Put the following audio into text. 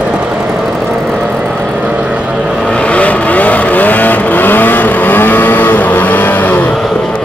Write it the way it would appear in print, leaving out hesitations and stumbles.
(no speech)